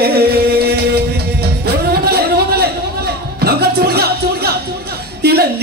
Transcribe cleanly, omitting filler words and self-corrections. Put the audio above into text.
നമുക്ക് അടിച്ചു പൊളിക്കാം.